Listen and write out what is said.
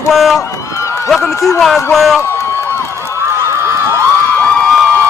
World. Welcome to Keywan's World.